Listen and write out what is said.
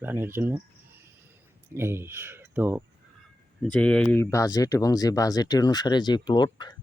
প্ল্যানের জন্য। এই তো যে এই বাজেট এবং যে বাজেটের অনুসারে যে প্লট।